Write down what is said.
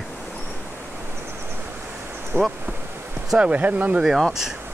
Whoop. So we're heading under the arch.